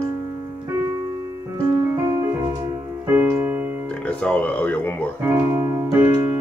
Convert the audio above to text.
I think that's all. Oh yeah, one more.